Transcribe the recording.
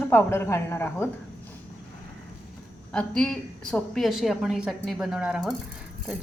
Powder घालणार आहोत. अगदी सोपी अशी आपण ही चटणी बनवणार आहोत. तर.